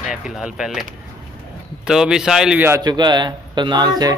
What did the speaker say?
फिलहाल पहले। तो अभी साहिल भी आ चुका है करनाल से।